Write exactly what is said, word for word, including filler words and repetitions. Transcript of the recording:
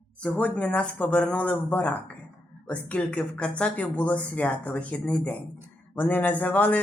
Сьогодні нас повернули в бараки, оскільки в кацапів було свято, вихідний день. Вони називали.